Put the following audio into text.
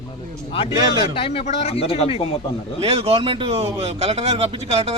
లేదు. టైం ఎప్పటి వరకు? అందరిని కలుపుకోమోతున్నారు. లేదు, గవర్నమెంట్ కలెక్టర్ గారు పంపించి కలెక్టర్.